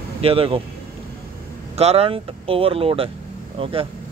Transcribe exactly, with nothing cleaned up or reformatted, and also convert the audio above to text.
ये देखो current overload है, ओके।